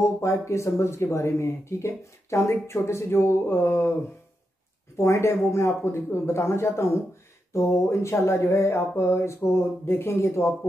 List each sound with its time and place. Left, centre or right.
0.0 s speech: left
4.9 s speech: left